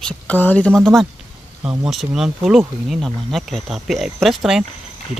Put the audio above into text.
Sekali teman-teman. Nomor 90 ini namanya kereta api Express Train. Di